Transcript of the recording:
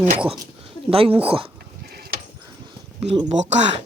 Вухо. Дай вухо. Білобока.